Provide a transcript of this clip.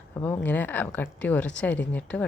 അപ്പോൾ ഇങ്ങനെ കട്ടി കുറച്ച് അരിഞ്ഞിട്ട്.